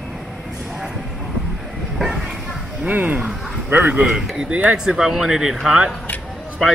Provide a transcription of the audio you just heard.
Very good. They asked if I wanted it hot, spicy.